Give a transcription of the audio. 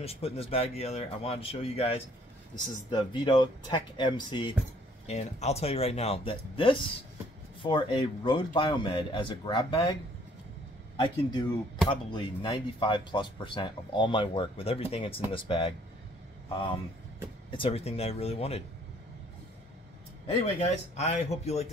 Finished putting this bag together. I wanted to show you guys. This is the Veto Tech MC, and I'll tell you right now that this, for a Rode Biomed as a grab bag, I can do probably 95+% of all my work with everything that's in this bag. It's everything that I really wanted. Anyway, guys, I hope you liked